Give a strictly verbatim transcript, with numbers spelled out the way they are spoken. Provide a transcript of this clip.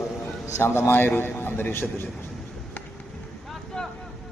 ശാന്തമായൊരു അന്തരീക്ഷത്തിൽ.